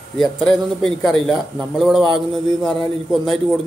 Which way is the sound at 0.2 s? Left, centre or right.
Centre.